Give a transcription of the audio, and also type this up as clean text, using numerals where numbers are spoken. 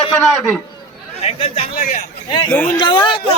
नाही आधी. घेऊन जावा.